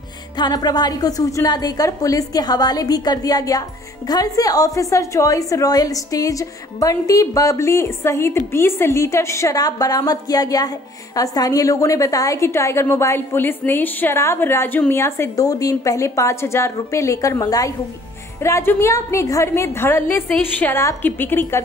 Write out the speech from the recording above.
थाना प्रभारी को सूचना देकर पुलिस के हवाले भी कर दिया गया। घर से officer choice, royal Stag, Bunty Babli सहित 20 लीटर शराब बरामद किया गया है। स्थानीय लोगों ने बताया कि tiger mobile police ने शराब राजू मियां से 2 दिन पहले 5000 रुपए लेकर मंगाई होगी। राजू मियां अपने घर में धड़ल्ले से शराब की बिक्री कर।